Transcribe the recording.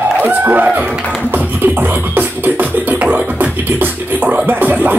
It's crack.